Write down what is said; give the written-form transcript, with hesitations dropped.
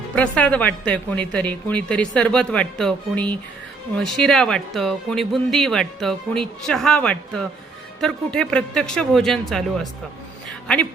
प्रसाद वाटतंय कोणीतरी, कोणीतरी सरबत वाटतं, कोणी शिरा वाटतं, कोणी बुंदी वाटतं, कोणी चहा वाटतं, तर कुठे प्रत्यक्ष भोजन चालू असतं. आणि.